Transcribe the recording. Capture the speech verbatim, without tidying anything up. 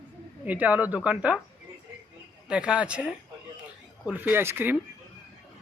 এটা হলো দোকানটা, দেখা আছে কুলফি আইসক্রিম।